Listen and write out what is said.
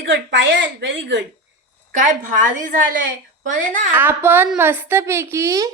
Good Payal, very good. काय भारी झालंय. पण आहे ना, आपण मस्तपैकी.